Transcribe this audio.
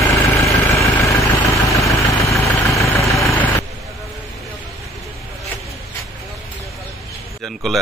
করলে।